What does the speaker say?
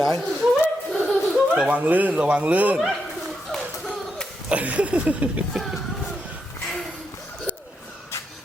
ระวังลื่นระวังลื่น